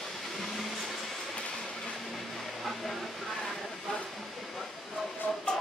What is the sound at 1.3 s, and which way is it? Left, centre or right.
Train, left.